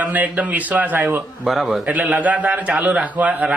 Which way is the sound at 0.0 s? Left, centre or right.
Centre.